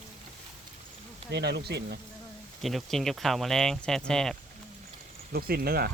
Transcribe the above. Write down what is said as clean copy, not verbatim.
นี่นะลูกศิษย์นะ กินลูกชิ้นกับข้าวแมลงแซ่บ ลูกศิษย์เนื้อ